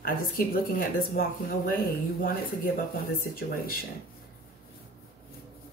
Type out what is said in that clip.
I just keep looking at this walking away. You wanted to give up on the situation.